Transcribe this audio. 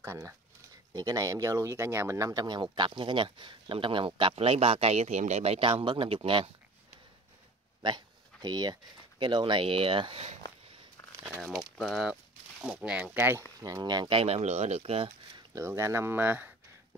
Cành. Thì cái này em giao lưu với cả nhà mình 500.000 một cặp nha cả nhà. 500.000 một cặp, lấy 3 cây thì em để 700, bớt 50.000. Đây thì cái lô này 1.000 cây, ngàn cây mà em lựa được, lựa ra 5.